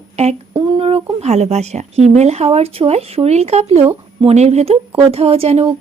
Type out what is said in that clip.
এক অন্যরকম ভালোবাসা। হিমেল হাওয়ার ছোঁয়ায় শরীর কাঁপলেও মনের ভেতর কোথাও যেন।